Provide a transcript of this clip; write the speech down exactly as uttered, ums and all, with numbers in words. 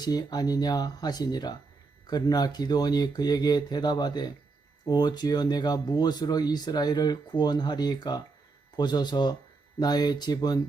아니냐 하시니라. 그러나 기드온이 그에게 대답하되 오 주여, 내가 무엇으로 이스라엘을 구원하리이까? 보소서, 나의 집은.